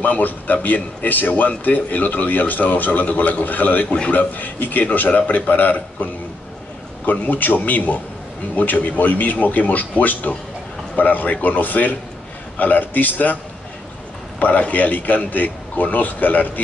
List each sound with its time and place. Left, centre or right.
0.0 s a man's voice: left
7.1 s a man's voice: left
14.4 s a man's voice: left